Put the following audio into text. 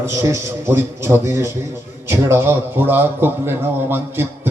শেষ পরিচ্ছদে এসে ছেঁড়া খোড়া খুবলে নেওয়া মানচিত্রে।